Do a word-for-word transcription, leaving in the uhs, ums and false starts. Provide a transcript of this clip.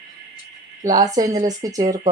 Loss ఏంజెలెస్కి చేరుకోవాలి.